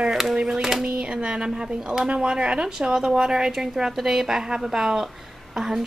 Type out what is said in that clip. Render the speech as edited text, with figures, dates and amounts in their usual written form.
Really, really yummy. And then I'm having a lemon water. I don't show all the water I drink throughout the day, but I have about 100.